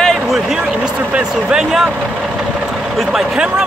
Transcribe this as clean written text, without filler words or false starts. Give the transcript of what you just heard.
We're here in Eastern Pennsylvania with my camera.